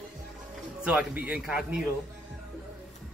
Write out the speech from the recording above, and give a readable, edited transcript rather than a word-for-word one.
So I can be incognito.